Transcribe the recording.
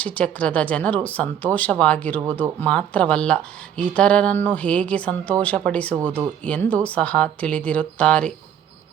ರಾಶಿಚಕ್ರದ ಜನರು ಸಂತೋಷವಾಗಿರುವುದು ಮಾತ್ರವಲ್ಲ, ಇತರರನ್ನು ಹೇಗೆ ಸಂತೋಷಪಡಿಸುವುದು ಎಂದು ಸಹ ತಿಳಿದಿರುತ್ತಾರೆ.